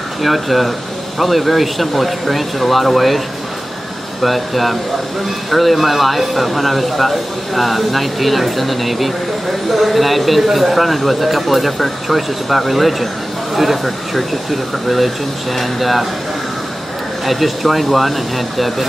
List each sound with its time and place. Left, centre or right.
0.2 s speech: centre
4.2 s speech: centre
17.3 s speech: centre